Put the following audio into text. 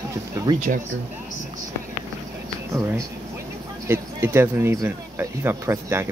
Which is the rejector. Alright. It doesn't even, he's gonna press it down.